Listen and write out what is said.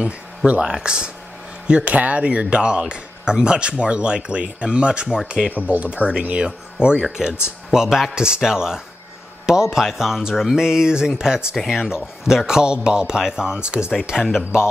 Relax. Your cat or your dog are much more likely and much more capable of hurting you or your kids. Well, back to Stella. Ball pythons are amazing pets to handle. They're called ball pythons because they tend to ball